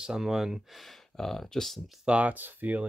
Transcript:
Someone, just some thoughts, feelings.